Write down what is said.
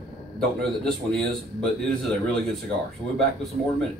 Don't know that this one is, but it is a really good cigar. So we'll be back with some more in a minute.